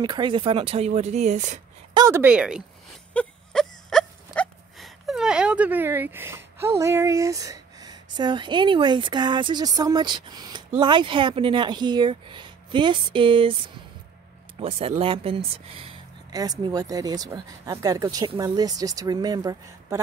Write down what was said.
Me crazy if I don't tell you what it is. Elderberry. That's my elderberry. Hilarious. So anyways, guys, there's just so much life happening out here. This is, what's that, Lampins? Ask me what that is. I've got to go check my list just to remember. But